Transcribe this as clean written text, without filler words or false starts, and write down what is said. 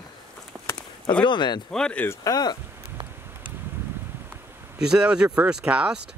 How's it going, man? What is up? Did you say that was your first cast?